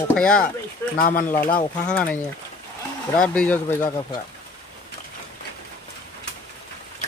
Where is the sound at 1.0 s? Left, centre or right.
Left.